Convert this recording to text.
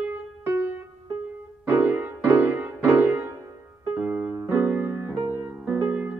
(no speech)